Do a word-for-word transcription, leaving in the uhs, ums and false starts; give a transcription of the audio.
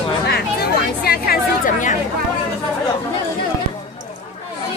啊，这往下看是怎么样？